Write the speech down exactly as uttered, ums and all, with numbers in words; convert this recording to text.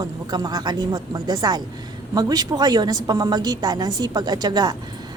Huwag kang makakalimot magdasal. Mag-wish po kayo na sa pamamagitan ng sipag at tiyaga.